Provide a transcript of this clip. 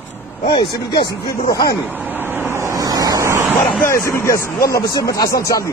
هاي سي بالقاسم في بالروحاني، مرحبا يا سي بالقاسم، والله بس ما تحصلش عليك.